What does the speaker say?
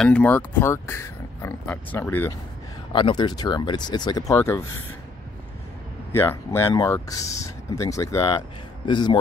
Landmark park. It's not really the, I don't know if there's a term, but it's like a park of, yeah, landmarks and things like that. This is more